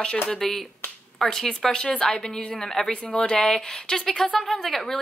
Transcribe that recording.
Brushes are the Artis brushes. I've been using them every single day just because sometimes I get really